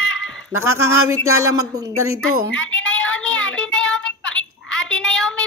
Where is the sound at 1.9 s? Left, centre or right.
Right.